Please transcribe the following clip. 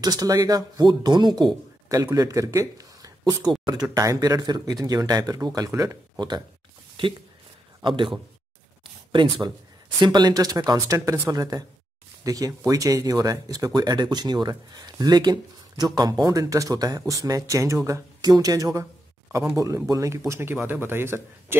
Interest लगेगा, वो दोनों को कैलकुलेट करके उसको ऊपर जो टाइम पीरियड, फिर with in given time period वो कैलकुलेट होता है। ठीक, अब देखो principal, simple interest में कांस्टेंट प्रिंसिपल रहता है, देखिए कोई चेंज नहीं हो रहा है, इसमें कोई ऐड कुछ नहीं हो रहा है। लेकिन जो कंपाउंड इंटरेस्ट होता है उसमें चेंज होगा। क्यों चेंज होगा, अब हम बोलने की पूछने की बात है, बताइए सर।